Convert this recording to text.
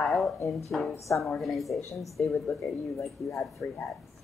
Into some organizations, they would look at you like you had three heads.